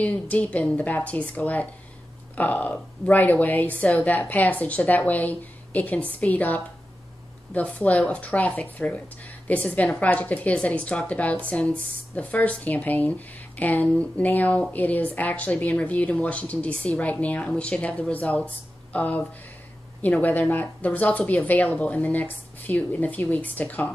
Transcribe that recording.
Deepen the Baptiste Galette right away, so that passage, so that way it can speed up the flow of traffic through it. This has been a project of his that he's talked about since the first campaign, and now it is actually being reviewed in Washington, D.C. right now, and we should have the results of, you know, whether or not the results will be available in the next few weeks to come.